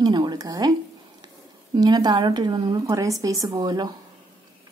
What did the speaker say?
ഇങ്ങനെ കൊടുക്കാവേ. ഇങ്ങനെ താഴോട്ട് ഇടുമ്പോൾ നമ്മൾ കുറേ സ്പേസ് പോകുമല്ലോ.